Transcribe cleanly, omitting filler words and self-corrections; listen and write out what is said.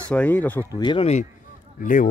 Ahí lo sostuvieron y le